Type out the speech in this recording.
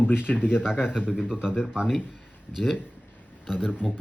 বৃষ্টির দিকে তাকায় থাকবে, কিন্তু তাদের পানি যে তাদের মুখ।